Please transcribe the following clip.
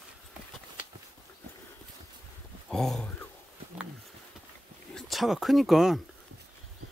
어휴, 차가 크니까.